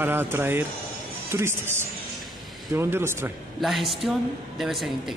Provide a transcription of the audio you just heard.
Para atraer turistas. ¿De dónde los trae? La gestión debe ser integral.